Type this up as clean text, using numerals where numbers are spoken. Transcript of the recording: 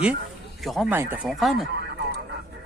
Ye, ukaxon, magnitofon qani?